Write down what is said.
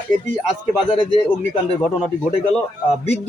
এটি আজকে বাজারে যে অগ্নিকাণ্ডের ঘটনাটি ঘটে গেল, বিদ্যুৎ।